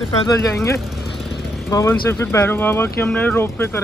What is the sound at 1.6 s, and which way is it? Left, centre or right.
Speech, centre.